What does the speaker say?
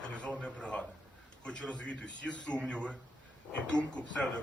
Механізованої бригади. Хочу розвіяти всі сумніви і думку псевдо.